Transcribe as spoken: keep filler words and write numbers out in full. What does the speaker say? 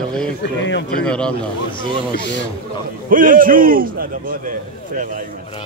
Jelenko, Dino Ramljak, Zelo, Zelo. Šta da bude, treba imati.